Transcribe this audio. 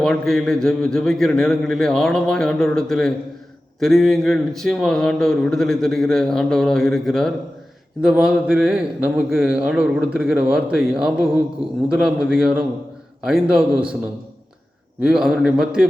வாழ்க்கையிலே ஜெபிக்கிற நேரங்களிலே ஆழமாய் ஆண்டவரிடத்திலே தெரிவியுங்கள். நிச்சயமாக ஆண்டவர் விடுதலை தருகிற ஆண்டவராக இருக்கிறார். இந்த மாதத்திலே நமக்கு ஆண்டவர் கொடுத்திருக்கிற வார்த்தை ஆபகூக் 1ஆம் அதிகாரம் 5வது வசனம். அதனுடைய மத்திய